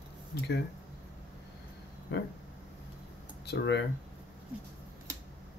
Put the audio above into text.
Okay. Alright. It's a rare.